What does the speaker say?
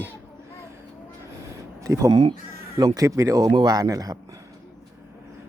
ที่ผมลงคลิปวิดีโอเมื่อวานนั่นแหละครับ